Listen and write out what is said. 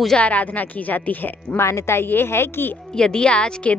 पूजा आराधना की जाती है। मान्यता ये है कि यदि आज के